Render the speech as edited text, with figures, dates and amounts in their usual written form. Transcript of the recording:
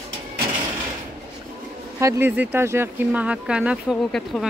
هاد les étagères كيما هكا 9.99.